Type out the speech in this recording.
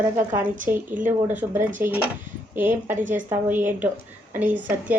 త్వరగా కానిచ్చేయి, ఇల్లు కూడా శుభ్రం చెయ్యి, ఏం పని చేస్తావో ఏంటో అని సత్య.